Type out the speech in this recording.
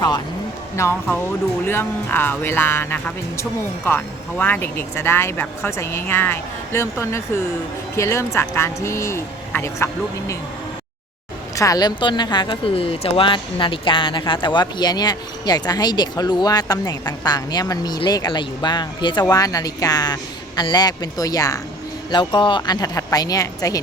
สอนน้องเขาดูเรื่องเวลานะคะเป็นชั่วโมงก่อน เพราะว่าเด็กๆจะได้แบบเข้าใจง่าย ๆ เริ่มต้นก็คือเพียเริ่มจากการที่เดี๋ยวกลับรูปนิดนึง ค่ะเริ่มต้นนะคะก็คือจะวาดนาฬิกานะคะ แต่ว่าเพียเนี่ยอยากจะให้เด็กเขารู้ว่าตำแหน่งต่างๆเนี่ยมันมีเลขอะไรอยู่บ้าง เพียจะวาดนาฬิกาอันแรกเป็นตัวอย่าง แล้วก็อันถัดๆไปเนี่ยจะเห็น